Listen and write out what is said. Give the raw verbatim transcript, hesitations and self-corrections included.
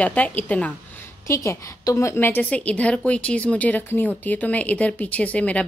जाता है इतना, ठीक है। तो मैं जैसे इधर कोई चीज़ मुझे रखनी होती है तो मैं इधर पीछे से मेरा।